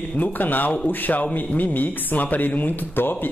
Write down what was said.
No canal o Xiaomi Mi Mix, um aparelho muito top.